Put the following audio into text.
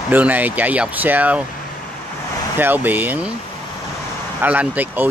Đường này chạy dọc theo biển Atlantic.